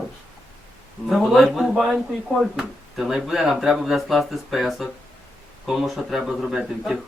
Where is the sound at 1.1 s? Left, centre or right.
Centre.